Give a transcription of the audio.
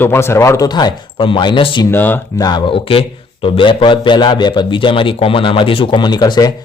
તો પણ સરવાળો તો થાય, પણ માઇનસ ચિહ્ન ના આવે. ઓકે, તો બે પદ પહેલા, બે પદ બીજામાંથી કોમન, આમાંથી શું કોમન નીકળશે?